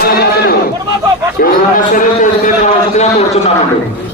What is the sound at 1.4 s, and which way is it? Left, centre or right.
A man's voice, left.